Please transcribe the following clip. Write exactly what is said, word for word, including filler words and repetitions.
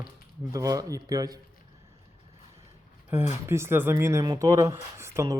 два і п'ять. Е, Після заміни мотора встановив.